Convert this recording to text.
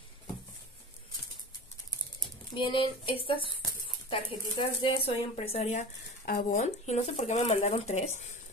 Vienen estas tarjetitas de Soy Empresaria Avon. Y no sé por qué me mandaron tres.